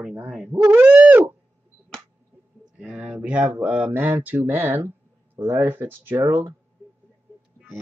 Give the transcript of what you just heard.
49. Woohoo! And we have man-to-man, Larry Fitzgerald.